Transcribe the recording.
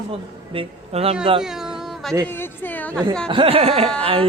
네, 감사합니다. 안녕하세요. 많이 네. 해주세요. 감사합니다. 아유.